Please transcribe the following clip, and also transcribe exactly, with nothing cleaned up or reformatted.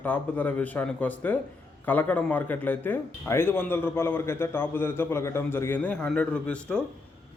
Top ధర విషయానికి వస్తే కలకడ మార్కెట్లో అయితే ఐదు వందల రూపాయల వరకు అయితే టాప్ ధర అయితే పలకటం జరిగింది. Hundred rupees to.